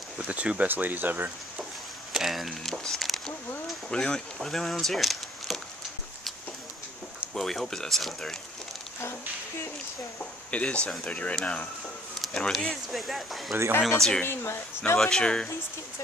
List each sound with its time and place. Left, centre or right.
0.2 s speech: centre
2.1 s speech: centre
7.3 s speech: centre
10.5 s speech: centre
14.2 s speech: left
15.0 s speech: centre